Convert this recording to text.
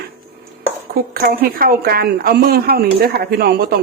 คลุกเคล้าให้เข้ากัน เอามือเฮานี่เด้อค่ะพี่น้องบ่ต้อง